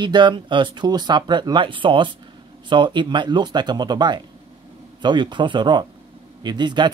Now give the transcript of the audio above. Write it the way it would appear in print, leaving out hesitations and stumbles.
Them as two separate light source, so it might look like a motorbike. So you cross the road. If this guy